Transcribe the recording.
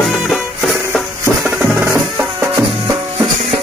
(no speech)